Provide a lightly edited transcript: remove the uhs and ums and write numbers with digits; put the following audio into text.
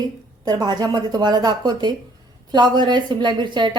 तर भाज्यामध्ये तुम्हाला दाखवते. फ्लावर आहे, सिमला मिरची आहे.